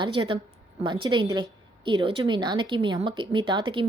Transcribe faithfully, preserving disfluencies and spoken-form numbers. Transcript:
పారిజాతం, మంచిదైందిలే, ఈరోజు మీ నాన్నకి, మీ అమ్మకి, మీ తాతకి.